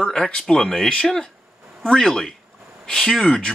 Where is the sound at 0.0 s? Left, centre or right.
Centre.